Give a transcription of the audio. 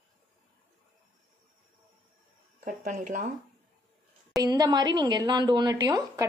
Cut பண்ணிடலாம். இந்த மாதிரி நீங்கள் எல்லா டோனட்டையும் கட்